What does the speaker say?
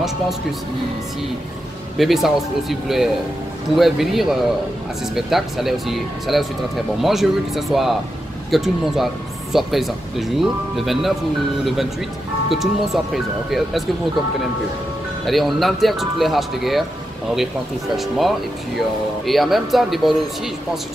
Moi, je pense que si Bébé Sarah aussi pouvait venir à ce spectacle, ça allait aussi très très bon. Moi, je veux que tout le monde soit présent le jour, le 29 ou le 28, que tout le monde soit présent. Ok? Est-ce que vous me comprenez un peu? C'est-à-dire, on enterre toutes les haches de guerre, on reprend tout fraîchement, et puis et en même temps, Debordo aussi, je pense que.